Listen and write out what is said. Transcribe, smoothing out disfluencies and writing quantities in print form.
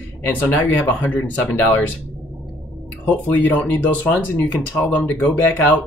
And so now you have $107. Hopefully you don't need those funds and you can tell them to go back out.